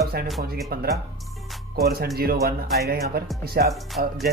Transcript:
Side में पहुंचेंगे 15, कोरसेंट 01 आएगा यहाँ पर। इसे आप।